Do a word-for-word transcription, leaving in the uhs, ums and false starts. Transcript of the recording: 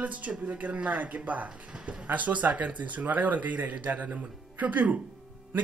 Letse Chopiro ke re nna ke batla. A se o sa akantseng seno wa ga gore nka ira ele dadane mone. Chopiro. Ne.